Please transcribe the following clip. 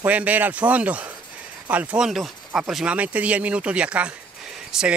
Pueden ver al fondo, aproximadamente 10 minutos de acá, se ve.